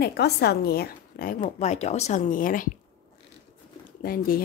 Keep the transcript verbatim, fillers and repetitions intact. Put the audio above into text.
Này có sờn nhẹ. Đấy, một vài chỗ sờn nhẹ đây. Đây anh chị.